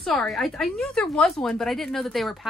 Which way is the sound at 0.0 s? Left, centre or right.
Centre.